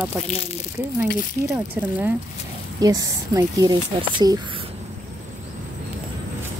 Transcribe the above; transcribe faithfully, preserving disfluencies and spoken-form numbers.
படர்ந்து வந்திருக்கு. நான் இங்கே கீரை வச்சுருந்தேன். எஸ், my கீரை ஆர் சேஃப்.